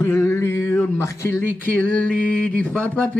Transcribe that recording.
Und macht Killi Killi, die Fahrt war.